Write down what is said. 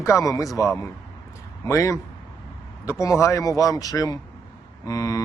Думками ми з вами. Ми допомагаємо вам чим.